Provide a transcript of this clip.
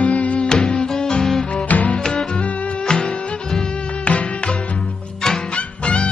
(no speech)